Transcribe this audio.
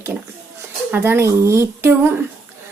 അതാണ് ഏറ്റവും.